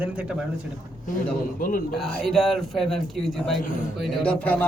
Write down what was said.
একটা ভাইরাল হয়েছে এটা। এটা বলো। বলুন। এটার ফ্যান আর কি, ওই যে বাইক। এটা ফ্যান।